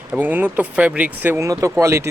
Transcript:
এবং উন্নত ফ্যাব্রিক্সে উন্নত কোয়ালিটি।